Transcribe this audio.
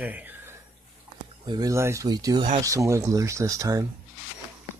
Okay. We realized we do have some wigglers this time.